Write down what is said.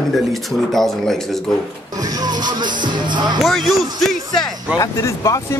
I need at least 20,000 likes. Let's go. Where you streets at? Bro. After this boxing